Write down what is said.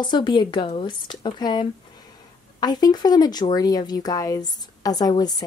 Also be a ghost, okay? I think for the majority of you guys, as I was